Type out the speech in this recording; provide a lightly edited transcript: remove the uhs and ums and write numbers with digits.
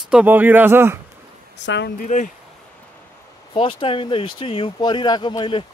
यस्तो बगिरहेछ साउन्ड दिँदै। First time in the history हिउँ परिरहेको मैले।